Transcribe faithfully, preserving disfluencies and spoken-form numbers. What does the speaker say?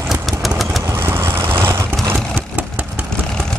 (no speech)